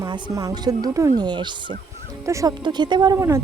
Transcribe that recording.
মাছ মাংস দুটো নিয়ে এসছে। তো সব তো খেতে পারবো না।